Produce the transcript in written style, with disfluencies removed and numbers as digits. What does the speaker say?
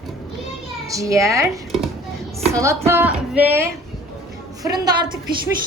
Ciğer, salata ve fırında artık pişmiş.